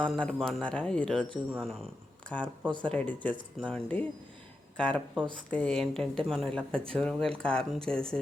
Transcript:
ఉన్నారు? బాగున్నారా? ఈరోజు మనం కారపూస రెడీ చేసుకుందామండి. కారపూసకి ఏంటంటే మనం ఇలా పచ్చిమిరపకాయలు కారం చేసి.